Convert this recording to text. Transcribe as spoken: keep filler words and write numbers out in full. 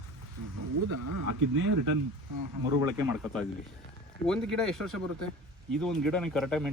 ಹೌದಾ? ಹಾಕಿದ್ನೇ ರಿಟರ್ನ್ ಮರುಬಳಕೆ ಮಾಡ್ಕೊತಾ ಇದೀವಿ. ಒಂದು ಗಿಡ ಎಷ್ಟು ವರ್ಷ ಬರುತ್ತೆ? ಇದು ಒಂದು ಗಿಡ ನೀವು ಕರೆಕ್ಟಾಗಿ.